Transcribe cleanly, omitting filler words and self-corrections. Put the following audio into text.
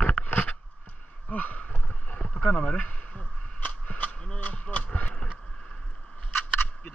Το κάναμε, ρε. Είναι αυτό.